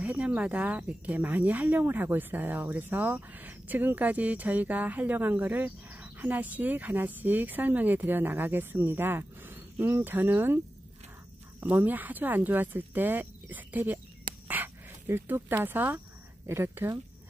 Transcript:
해년마다 이렇게 많이 활용을 하고 있어요. 그래서 지금까지 저희가 활용한 거를 하나씩 하나씩 설명해 드려 나가겠습니다. 저는 몸이 아주 안 좋았을 때 스테비아 일뚝 따서 이렇게.